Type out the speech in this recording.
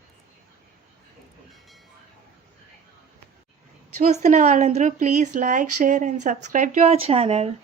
చూస్తున్న వాళ్ళందరూ please like, share and subscribe to our channel.